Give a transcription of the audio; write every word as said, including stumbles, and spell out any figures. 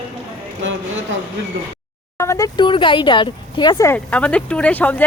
আমাদের ট্যুর গাইডার, ঠিক আছে, আমাদের ট্যুরে সব জায়গায়।